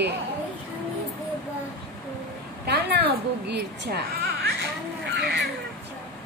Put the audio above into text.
ওইখানেতে বাস করে। কানা বগির ছা। কানা বগির।